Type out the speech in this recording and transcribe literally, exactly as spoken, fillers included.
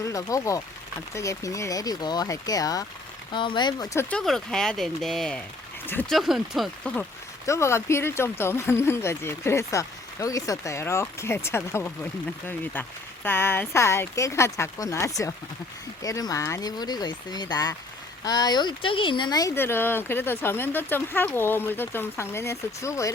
둘러보고 앞쪽에 비닐 내리고 할게요. 어, 뭐 저쪽으로 가야 되는데 저쪽은 또, 또 좁아가 비를 좀 더 맞는 거지. 그래서 여기서 또 이렇게 쳐다보고 있는 겁니다. 살살 깨가 자꾸 나죠. 깨를 많이 부리고 있습니다. 아, 여기 저기 있는 아이들은 그래도 저면도 좀 하고 물도 좀 상면에서 주고.